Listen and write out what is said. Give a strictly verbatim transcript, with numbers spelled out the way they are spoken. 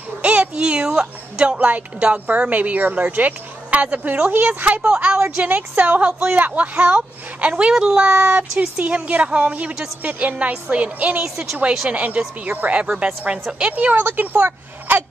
If you don't like dog fur, maybe you're allergic. As a poodle, he is hypoallergenic, so hopefully that will help. And we would love to see him get a home. He would just fit in nicely in any situation and just be your forever best friend. So if you are looking for a